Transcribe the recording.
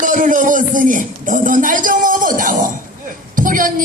너를 업었으니 너도 날 좀 업어다오. 토련님.